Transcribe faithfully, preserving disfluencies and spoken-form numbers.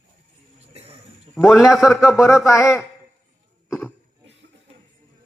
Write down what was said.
बोलण्यासारखं बरंच आहे.